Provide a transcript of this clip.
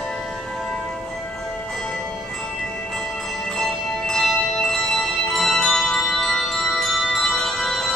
(no speech)